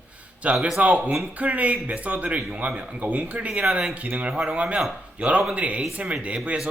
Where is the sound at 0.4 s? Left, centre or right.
Right.